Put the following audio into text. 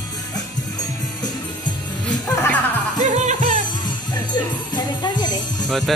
Ada deh. Mboten.